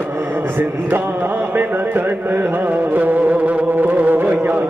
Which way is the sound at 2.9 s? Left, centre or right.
Right.